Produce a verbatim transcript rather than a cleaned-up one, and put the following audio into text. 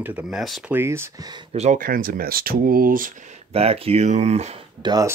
To the mess, please. There's all kinds of mess. Tools, vacuum, dust.